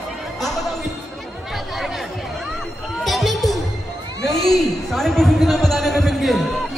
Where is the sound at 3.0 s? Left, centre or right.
Centre.